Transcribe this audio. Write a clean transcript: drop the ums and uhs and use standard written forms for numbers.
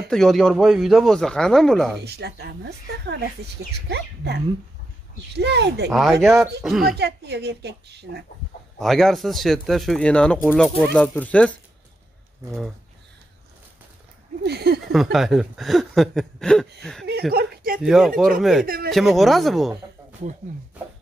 Yodgorboyev uyda bo'lsa, qanday bo'ladi? Ishlatamiz, xolos ishga chiqadi. Ishlaydi. Hech hojati yo'q erkak kishini. Agar siz shu yerda shu enani qo'llab-quvvatlab tursangiz, mayli. Men qo'rqib ketdim. Yo'q, qo'rqmang. Kimni xo'rozi bu?